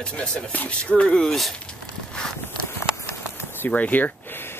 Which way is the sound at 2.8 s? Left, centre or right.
Left.